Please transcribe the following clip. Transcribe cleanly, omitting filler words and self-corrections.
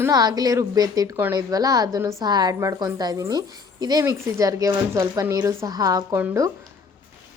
ಆಗಲೇ ರುಬ್ಬಿ ಎತ್ತಿಟ್ಕೊಂಡಿದ್ವಲ್ಲ, ಅದನ್ನು ಸಹ ಆ್ಯಡ್ ಮಾಡ್ಕೊತಾ ಇದ್ದೀನಿ. ಇದೇ ಮಿಕ್ಸಿ ಜಾರ್ಗೆ ಒಂದು ಸ್ವಲ್ಪ ನೀರು ಸಹ ಹಾಕ್ಕೊಂಡು.